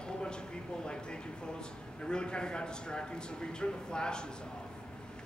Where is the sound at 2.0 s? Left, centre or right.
Left.